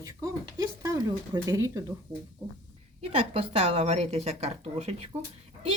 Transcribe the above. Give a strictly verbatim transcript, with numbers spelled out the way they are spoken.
І ставлю в розігріту духовку. І так поставила варитися картошечку. І